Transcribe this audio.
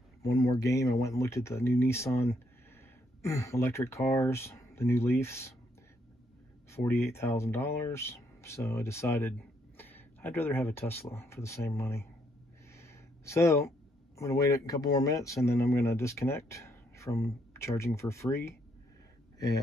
One more game. I went and looked at the new Nissan electric cars, the new Leafs, $48,000. So I decided I'd rather have a Tesla for the same money. So I'm going to wait a couple more minutes and then I'm going to disconnect from charging for free.